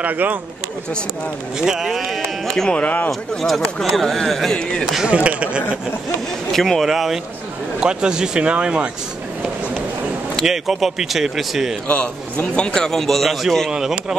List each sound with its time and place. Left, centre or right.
0.0 s speech: right
1.6 s speech: centre
2.7 s speech: left
3.1 s speech: centre
5.0 s speech: right
6.5 s speech: centre
6.9 s speech: centre
7.8 s speech: centre
10.4 s speech: centre
11.9 s a man's voice: left; by 13.5 s centre
13.7 s speech: centre